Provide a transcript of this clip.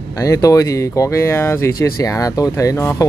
Đấy, như tôi thì có cái gì chia sẻ là tôi thấy nó không.